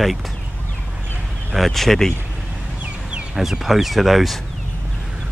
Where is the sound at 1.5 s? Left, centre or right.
Centre.